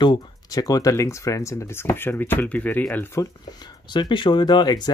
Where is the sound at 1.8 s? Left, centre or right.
Left.